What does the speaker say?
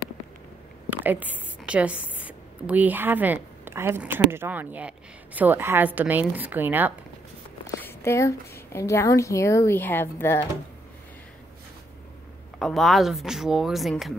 It's just, I haven't turned it on yet. So it has the main screen up there. And down here we have a lot of drawers and